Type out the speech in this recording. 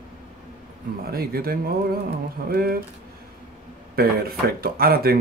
Vale, ¿y qué tengo ahora? Vamos a ver. Perfecto, ahora tengo.